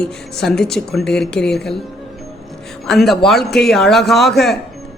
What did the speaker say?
சந்திச்சு கொண்டு இருக்கிறீர்கள். அந்த வாழ்க்கையை அழகாக.